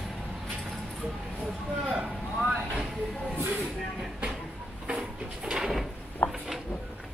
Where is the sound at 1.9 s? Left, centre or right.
Centre.